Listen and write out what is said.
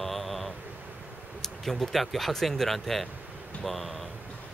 경북대학교 학생들한테 뭐.